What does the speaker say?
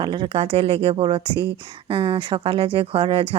সকালের কাজে লেগে পড়েছি। সকালে যে ঘরে।